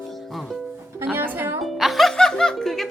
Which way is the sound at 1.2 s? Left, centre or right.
Right.